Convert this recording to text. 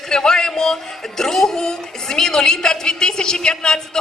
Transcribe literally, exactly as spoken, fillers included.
Відкриваємо другу зміну літа дві тисячі п'ятнадцятого.